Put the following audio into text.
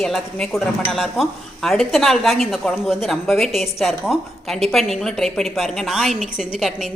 எல்லாத்துக்குமே கூட ரொம்ப நல்லாயிருக்கும். அடுத்த நாள் தாங்க இந்த குழம்பு வந்து ரொம்பவே டேஸ்ட்டாக இருக்கும். கண்டிப்பாக நீங்களும் ட்ரை பண்ணி பாருங்கள். நான் இன்றைக்கி செஞ்சு காட்டின.